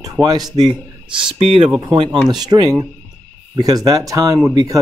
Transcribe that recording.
Twice the speed of a point on the string, because that time would be cut.